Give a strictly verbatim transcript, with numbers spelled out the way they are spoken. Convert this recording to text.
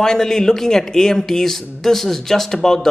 Finally, looking at A M Ts, this is just about the